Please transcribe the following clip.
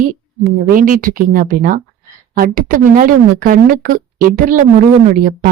நீங்க வேண்டிட்டு இருக்கீங்க அப்படின்னா அடுத்த வினாடி உங்க கண்ணுக்கு எதிரில் முருகனுடைய